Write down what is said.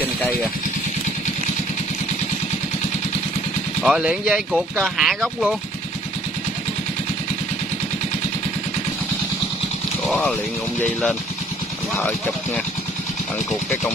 Trên cây kìa. Rồi luyện dây cuộc hạ gốc luôn. Có luyện công dây lên, anh thợ chụp nha. Anh cuộc cái công.